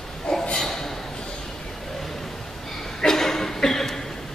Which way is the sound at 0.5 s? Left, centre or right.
Centre.